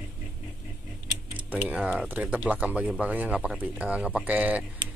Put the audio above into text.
Ternyata bagian belakangnya nggak pakai.